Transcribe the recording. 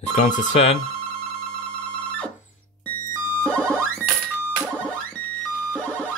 It's gone to 10.